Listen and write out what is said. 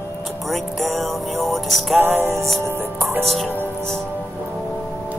To break down your disguise with their questions.